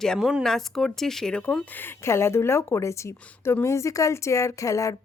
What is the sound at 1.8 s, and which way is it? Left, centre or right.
A woman's voice, left.